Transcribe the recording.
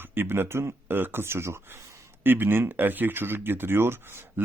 İbnetün kız çocuk. İbnin erkek çocuk getiriyor.